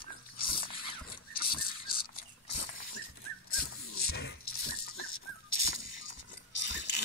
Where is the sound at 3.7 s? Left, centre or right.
Left.